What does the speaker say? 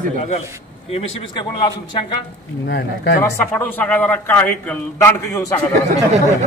झालं. MSCBच काय कोणाला अजून शंका? नाही नाही, काय जरा सपाटून सांगा जरा, काय दांडकं घेऊन सांगा जरा.